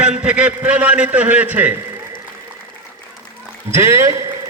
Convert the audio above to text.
এখান থেকে প্রমাণিত হয়েছে যে।